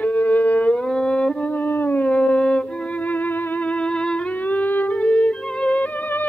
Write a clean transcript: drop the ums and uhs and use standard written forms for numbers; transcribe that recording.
(no speech)